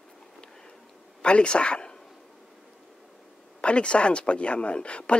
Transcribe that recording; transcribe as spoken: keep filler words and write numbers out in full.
Paligsahan. Paligsahan sa pagyaman.